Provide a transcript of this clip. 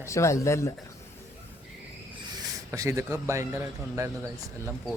പക്ഷെ വലുതല്ല. പക്ഷെ ഇതൊക്കെ ഭയങ്കരമായിട്ട് ഉണ്ടായിരുന്നു ഗൈസ്, എല്ലാം പോയി.